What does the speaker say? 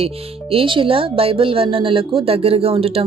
ఈ శిల బైబిల్ వర్ణనలకు దగ్గరగా ఉండటం.